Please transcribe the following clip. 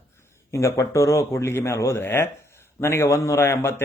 ಹಿಂಗೆ ಕೊಟ್ಟೂರು ಕೂಡ್ಲಿಗಿ ಮೇಲೆ ಹೋದರೆ ನನಗೆ 180.